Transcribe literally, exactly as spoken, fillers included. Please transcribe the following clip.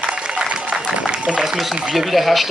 Und das müssen wir wiederherstellen.